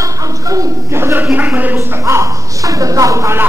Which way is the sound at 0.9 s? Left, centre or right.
Right.